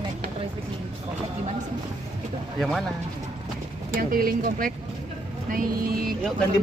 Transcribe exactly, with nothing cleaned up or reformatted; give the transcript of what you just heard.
Naik motor listrik di komplek gimana sih? Itu Yang mana? Yang keliling komplek naik. Yuk ganti.